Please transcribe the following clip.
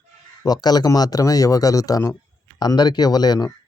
ఒక్కరికి మాత్రమే ఇవ్వగలుగుతాను, అందరికీ ఇవ్వలేను.